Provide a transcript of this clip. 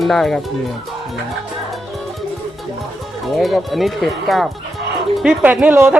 ได้ครับนี่ครับ สวยครับอันนี้เป็ดกาบ พี่เป็ดนี่โลเท่า